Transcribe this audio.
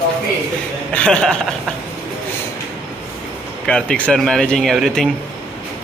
Karthik sir managing everything.